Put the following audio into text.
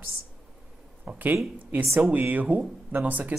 Ok? Esse é o erro da nossa questão.